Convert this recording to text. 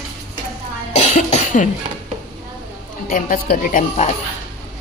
Time pass कर रहे, time pass.